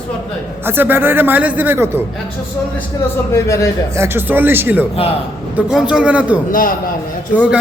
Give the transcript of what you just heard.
আচ্ছা, ব্যাটারিটা মাইলেজ দিবে কত? 140 কিলো চলবে এই ব্যাটারিটা। 140 কিলো? হ্যাঁ। তো কম চলবে না তো? না না না। তো।